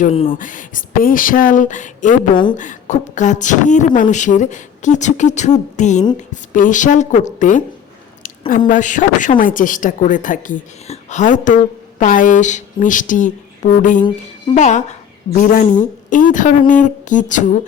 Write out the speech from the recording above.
জন্য স্পেশাল এবং খুব কাছের মানুষের কিছু কিছু দিন স্পেশাল করতে আমরা সব সময় চেষ্টা করে থাকি। হয়তো পায়েস, মিষ্টি, পুডিং বা বিরিয়ানি এই ধরনের কিছু।